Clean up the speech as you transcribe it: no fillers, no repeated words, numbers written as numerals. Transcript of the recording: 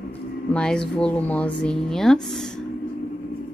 Mais volumosinhas.